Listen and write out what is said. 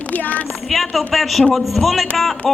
Свято першого дзвоника.